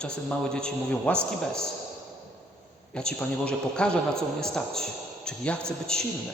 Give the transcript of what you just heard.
Czasem małe dzieci mówią: łaski bez. Ja Ci, Panie Boże, pokażę, na co mnie stać. Czyli ja chcę być silny.